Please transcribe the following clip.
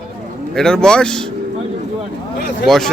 এটার বয়স? বয়স।